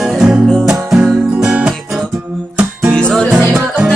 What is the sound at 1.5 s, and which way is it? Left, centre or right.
Music, centre.